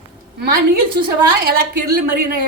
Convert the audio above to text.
మా నీళ్ళు చూసావా ఎలా కిర్లు మరిగినాయో?